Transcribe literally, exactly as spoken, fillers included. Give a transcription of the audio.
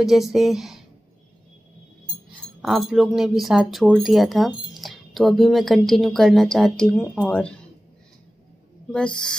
वजह से आप लोग ने भी साथ छोड़ दिया था, तो अभी मैं कंटिन्यू करना चाहती हूँ। और बस।